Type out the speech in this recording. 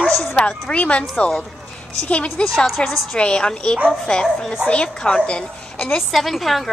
She's about 3 months old. She came into the shelter as a stray on April 5th from the city of Compton, and this 7-pound girl.